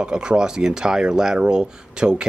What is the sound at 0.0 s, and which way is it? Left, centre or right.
Speech, centre.